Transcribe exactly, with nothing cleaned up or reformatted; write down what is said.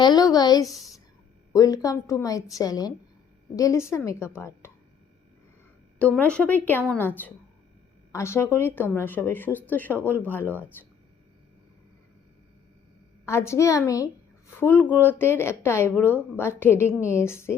Hello guys, welcome to my channel Delisa Makeup Art. তোমরা সবাই কেমন আছো? আশা করি তোমরা সবাই সুস্থ সবল ভালো আছো। আজকে আমি ফুল গ্রোথের একটা আইব্রো বা থ্রেডিং নিয়ে এসেছি।